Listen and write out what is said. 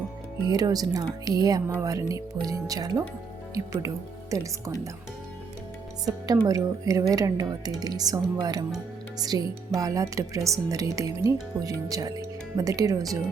ఏ రోజున ఏ అమ్మవారిని పూజించాలో ఇప్పుడు తెలుసుకుందాం. సెప్టెంబరు 22వ తేదీ సోమవారము శ్రీ బాలా త్రిపుర సుందరీ దేవిని పూజించాలి. మొదటి రోజు.